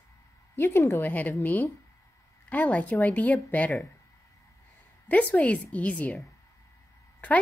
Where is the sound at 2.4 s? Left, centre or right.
Centre.